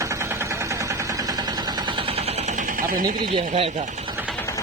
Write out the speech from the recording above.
આપણે નીકળી ગયા ઘાય ઘા.